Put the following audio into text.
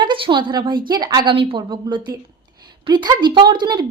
ছোঁয়া ধারাবাহিকের আগামী পর্বগুলোতে। পৃথা দীপা অর্জুনের।